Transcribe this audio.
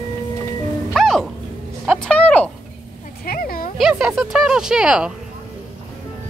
Oh, a turtle. A turtle? Yes, that's a turtle shell.